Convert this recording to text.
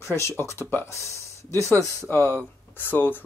Fresh octopus. This was sold.